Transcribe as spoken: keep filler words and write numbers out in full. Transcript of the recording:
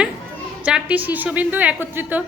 চারটি শীর্ষবিন্দু একত্রিত।